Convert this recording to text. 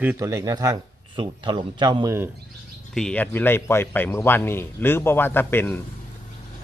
คือตัวเลขแนวทางสูตรถล่มเจ้ามือ ที่แอดวิไลปล่อยไปเมื่อวานนี้ หรือบ่ว่าจะเป็น